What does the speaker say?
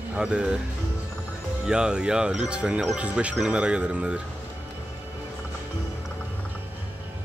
Hadi. Ya lütfen 35 bini merak ederim nedir?